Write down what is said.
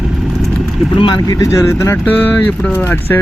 ఇప్పుడు మనకి ఇటు జరుగుతున్నట్టు ఇప్పుడు అటు సైడ్.